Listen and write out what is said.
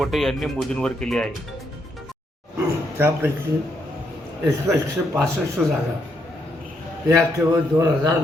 कोटे यांनी मोदींवर केली आहे. त्यापैकी 165 जागा या केवळ 2000.